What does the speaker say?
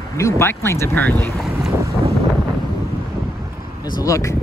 New bike lanes, apparently. There's a look.